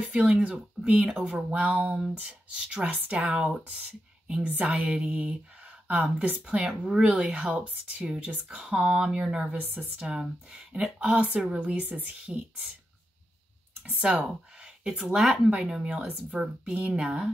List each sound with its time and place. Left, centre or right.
0.1 s speech: right
1.0 s speech: centre
1.5 s speech: right
4.9 s speech: centre
9.6 s speech: right
9.9 s speech: centre
13.8 s speech: right